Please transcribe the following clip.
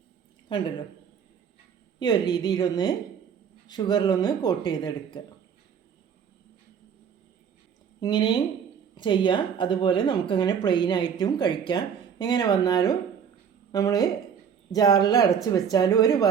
കണ്ടല്ലോ, ഈ ഒരു രീതിയിലൊന്ന് ഷുഗറിലൊന്ന് കോട്ട് ചെയ്തെടുക്കുക. ഇങ്ങനെയും ചെയ്യാം. അതുപോലെ നമുക്കങ്ങനെ പ്ലെയിനായിട്ടും കഴിക്കാം. എങ്ങനെ വന്നാലും നമ്മൾ ജാറിൽ അടച്ച് വെച്ചാൽ ഒരു